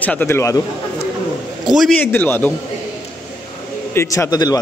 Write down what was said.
छाता दिलवा दो, कोई भी एक दिलवा दो, एक छाता दिलवा।